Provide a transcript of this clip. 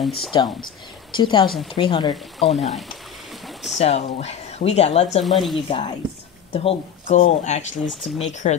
Stones, 2,309. So we got lots of money, you guys. The whole goal actually is to make her